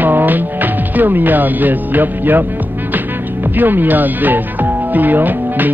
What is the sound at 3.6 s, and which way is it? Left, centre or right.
Speech, right.